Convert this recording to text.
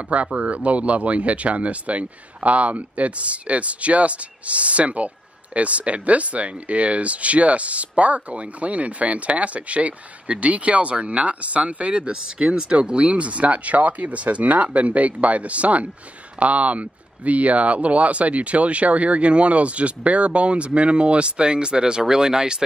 Proper load leveling hitch on this thing. It's just simple. And this thing is just sparkling clean and fantastic shape. Your decals are not sun faded. The skin still gleams. It's not chalky. This has not been baked by the sun. The little outside utility shower here, again, one of those just bare bones minimalist things that is a really nice thing.